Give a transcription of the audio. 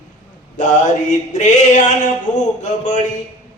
दारिद्रे अन भूक बळी.